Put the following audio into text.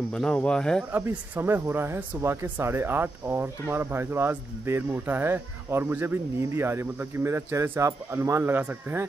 बना हुआ है। अभी समय हो रहा है सुबह के 8:30 और तुम्हारा भाई थोड़ा आज देर में उठा है और मुझे भी नींद ही आ रही है, मतलब कि मेरे चेहरे से आप अनुमान लगा सकते हैं।